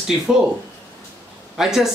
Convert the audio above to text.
64. I just